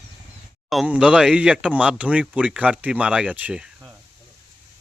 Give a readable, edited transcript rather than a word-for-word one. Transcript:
দাদা, এই যে একটা মাধ্যমিক পরীক্ষার্থী মারা গেছে।